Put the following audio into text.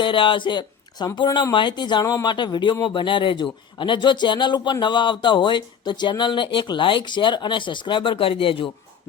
રહ્યા છે. સંપૂર્ણ માહિતી જાણવા માટે વિડીયોમાં બન્યા રહેજો અને જો ચેનલ ઉપર નવા આવતા હોય તો ચેનલને એક લાઇક, શેર અને સબસ્ક્રાઈબર કરી દેજો.